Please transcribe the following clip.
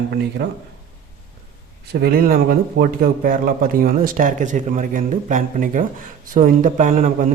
பண்ணிக்கிறோம். ஸோ வெளியில் நமக்கு வந்து போர்ட்டிகோவுக்கு பேரலாக பார்த்தீங்கன்னா வந்து ஸ்டேர் கேஸ் இருக்கிற மாதிரி வந்து பிளான் பண்ணிக்கிறோம். ஸோ இந்த பிளானில் நமக்கு வந்து.